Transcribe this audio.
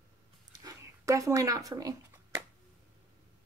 Definitely not for me.